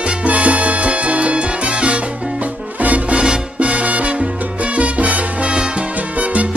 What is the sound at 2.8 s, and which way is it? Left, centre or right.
Music, right.